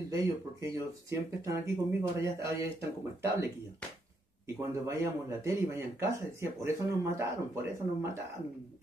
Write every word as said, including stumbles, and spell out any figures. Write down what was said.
De ellos, porque ellos siempre están aquí conmigo, ahora ya, ahora ya están como estables aquí ya. Y cuando veíamos la tele y veían casa, decía, por eso nos mataron, por eso nos mataron.